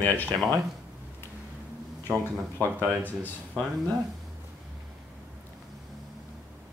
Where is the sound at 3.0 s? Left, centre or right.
Left.